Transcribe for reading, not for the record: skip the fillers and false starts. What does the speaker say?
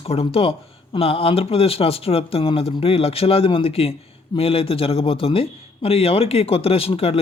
తీసుకోవడంతో మన ఆంధ్రప్రదేశ్ రాష్ట్ర వ్యాప్తంగా ఉన్నటువంటి లక్షలాది మందికి మేలు అయితే జరగబోతుంది. మరి ఎవరికి కొత్త రేషన్ కార్డులు?